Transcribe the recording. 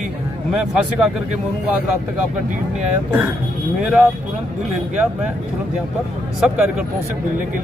मैं फांसी खा करके मरूंगा, आज रात तक आपका टिकट नहीं आया। तो मेरा तुरंत दिल हिल गया। मैं तुरंत यहाँ पर सब कार्यकर्ताओं से मिलने के।